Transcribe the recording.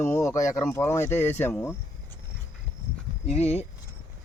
మేము ఒక ఎకరం పొలం అయితే వేసాము. ఇవి.